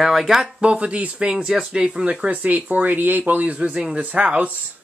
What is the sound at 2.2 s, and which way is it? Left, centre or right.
Speech, right.